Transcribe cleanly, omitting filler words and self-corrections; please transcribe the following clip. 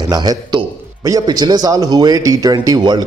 कहना है तो भैया पिछले साल हुए T20 world